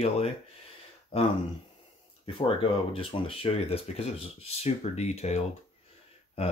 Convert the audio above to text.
PLA. Before I go, I would just want to show you this because it was super detailed.